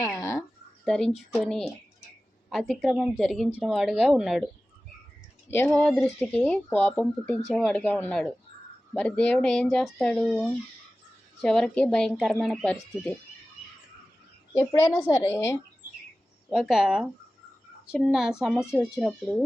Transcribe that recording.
ధరించుకొని అతిక్రమం జరిగించిన వాడుగా ఉన్నాడు. యెహోవా దృష్టికి కోపం పుట్టించేవాడుగా ఉన్నాడు. మరి దేవుడు ఏం చేస్తాడు? చివరికి భయంకరమైన పరిస్థితి. ఎప్పుడైనా సరే ఒక చిన్న సమస్య వచ్చినప్పుడు.